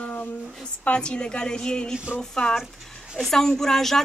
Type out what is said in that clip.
Spațiile Galeriei Liprofart, s-au încurajat.